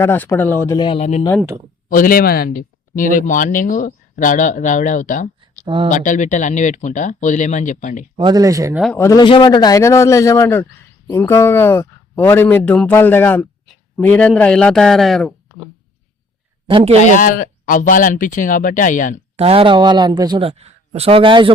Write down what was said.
హాస్పిటల్లో వదిలేయాలా నిన్ను అంటారు. వదిలేయమనండి. నేను రేపు మార్నింగ్ రెడీ అవుతా, బట్టలు బిట్టలు అన్ని పెట్టుకుంటా, వదిలేయమని చెప్పండి. వదిలేసేయండి, వదిలేసేయమంటాడు ఆయననే వదిలేసేయమంటాడు. ఇంకో ఓరి మీ దుంపలు దగ్గ మీరేంద్ర ఇలా తయారయ్యారు, దానికి ఏం తయారు అవ్వాలనిపించింది కాబట్టి అయ్యాను. తయారవ్వాలనిపిస్తుంది. So guys.